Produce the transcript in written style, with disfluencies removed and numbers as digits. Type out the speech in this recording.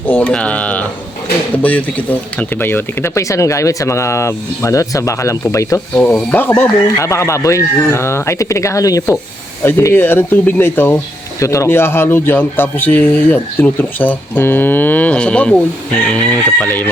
Oo, Ah, antibiotic ito. Antibiotic. Ito po isang gamit sa mga, ano, sa baka lang po ba ito? Oo, baka baboy. Ah, baka baboy. Ah, ay, ito pinaghahalo niyo po. Ay di, anong tubig na ito? Tuturok. Ay, nihahalo dyan, tapos eh, yan, tinuturok sa baboy. Ito pala yung